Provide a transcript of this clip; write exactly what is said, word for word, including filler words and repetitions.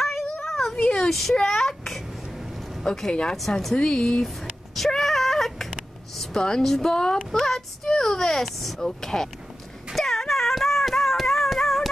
I love you, Shrek! Okay, now it's time to leave. Shrek! SpongeBob, let's do this! Okay. No, no, no, no, no, no,